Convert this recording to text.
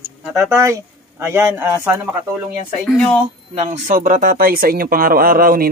Tatay, ayan, sana makatulong yan sa inyo ng sobra, tatay, sa inyong pangaraw-araw ni.